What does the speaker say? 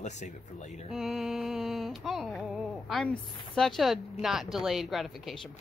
Let's save it for later. Oh, I'm such a not delayed gratification.